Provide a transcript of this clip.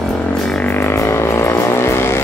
(no speech)